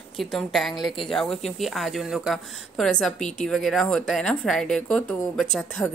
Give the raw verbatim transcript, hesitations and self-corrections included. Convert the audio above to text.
कि तुम टैंग लेके जाओगे, क्योंकि आज उन लोग का थोड़ा सा पीटी वगैरह होता है ना फ्राइडे को, तो वो बच्चा थक।